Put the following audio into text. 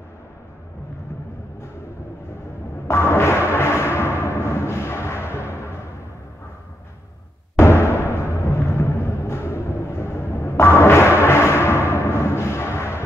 (no speech)